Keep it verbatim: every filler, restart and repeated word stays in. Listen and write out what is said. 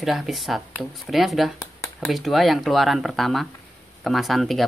Sudah habis satu, sebenarnya sudah habis dua yang keluaran pertama, kemasan tiga.